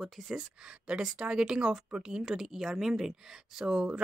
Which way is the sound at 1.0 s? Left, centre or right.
Centre.